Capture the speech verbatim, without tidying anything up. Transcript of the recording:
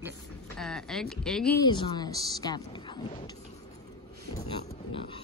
Uh, Egg, Iggy is on a scavenger hunt. No, no.